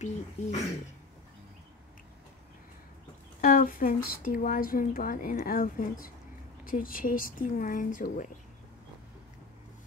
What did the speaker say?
Be easy. Elephants, the wise men brought in elephants to chase the lions away.